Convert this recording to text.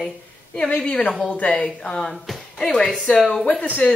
You know, maybe even a whole day. Anyway, so what this is,